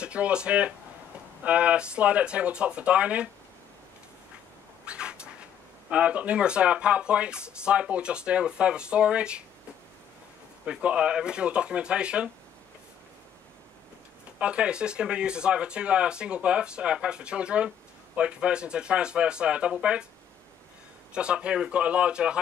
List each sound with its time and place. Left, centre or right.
0.0 s speech: centre
4.8 s a sound: centre
5.9 s speech: centre
10.6 s speech: centre
14.4 s speech: centre
21.1 s speech: centre